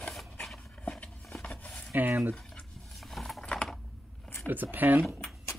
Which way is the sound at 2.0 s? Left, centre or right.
Right.